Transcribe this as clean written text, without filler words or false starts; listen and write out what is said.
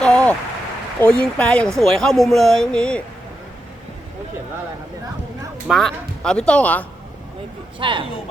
โก โอ้ยิงแปรอย่างสวยเข้ามุมเลยตรงนี้ เขาเขียนว่าอะไรครับเนี่ย มาเอาพี่โต้งเหรอ ใช่เหรอ?